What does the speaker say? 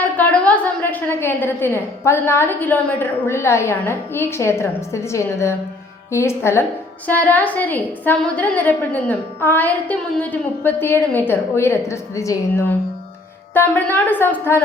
കടുവ സംരക്ഷണ കേന്ദ്രത്തിന് 14 കിലോമീറ്റർ ഉള്ളിലായാണ് ഈ ക്ഷേത്രം സ്ഥിതി ചെയ്യുന്നത്. ഈ സ്ഥലം ശരാശരി സമുദ്രനിരപ്പിൽ നിന്നും 1337 മീറ്റർ ഉയരത്തിൽ സ്ഥിതി ചെയ്യുന്നു. തമിഴ്നാട് സംസ്ഥാന.